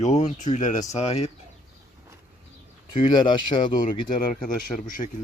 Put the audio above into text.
Yoğun tüylere sahip. Tüyler aşağı doğru gider arkadaşlar bu şekilde.